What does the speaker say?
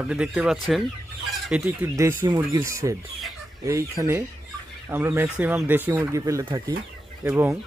আপনি দেখতে পাচ্ছেন এটি একটি দেশি মুরগির শেড। এইখানে আমরা ম্যাক্সিমাম দেশি মুরগি পেলে থাকি এবং